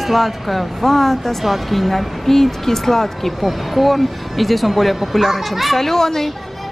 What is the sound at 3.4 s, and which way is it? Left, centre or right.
A woman's voice, centre.